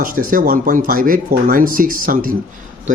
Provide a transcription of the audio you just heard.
আসতেছে 1.58496 সামথিং। তো।